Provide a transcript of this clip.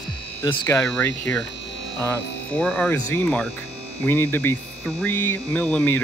This guy right here. For our Z mark, we need to be 3 mm.